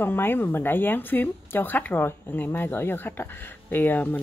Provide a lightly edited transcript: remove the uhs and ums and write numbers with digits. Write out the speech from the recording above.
Con máy mà mình đã dán phím cho khách rồi, ngày mai gửi cho khách đó, thì mình.